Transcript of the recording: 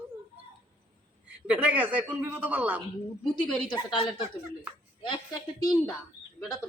বেড়ে গেছে, কোন বিপদে পড়লাম। বুতি বেরিয়েছে টালের তত বলে একটা একটা তিনটা বেটা তো।